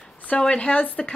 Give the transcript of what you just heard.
So it has the